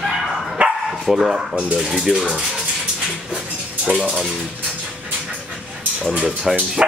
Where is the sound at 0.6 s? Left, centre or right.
Right.